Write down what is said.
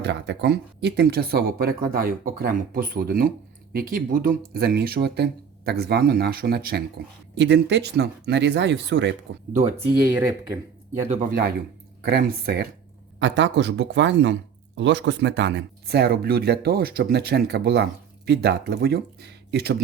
Квадратиком і тимчасово перекладаю в окрему посудину, в якій буду замішувати так звану нашу начинку. Ідентично нарізаю всю рибку. До цієї рибки я додаю крем-сир, а також буквально ложку сметани. Це роблю для того, щоб начинка була піддатливою і щоб